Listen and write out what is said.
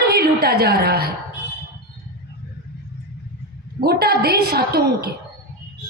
भी लूटा जा रहा है। গোটা দেশ আতঙ্কে।